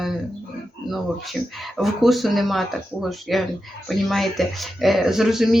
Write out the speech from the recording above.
Ну, в общем, вкусу нема такого ж, я, понімаєте, зрозумійте.